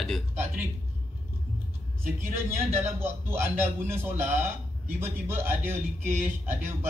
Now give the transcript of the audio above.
Ada. Tak trip. Sekiranya dalam waktu anda guna solar, tiba-tiba ada leakage, ada.